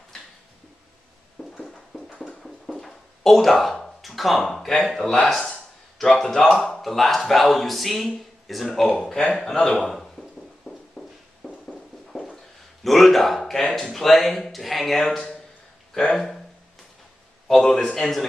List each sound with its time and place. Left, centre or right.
1.6 s a sound: centre
4.0 s speech: centre
6.2 s speech: centre
6.5 s speech: centre
11.0 s walk: centre
12.8 s speech: centre
17.5 s speech: centre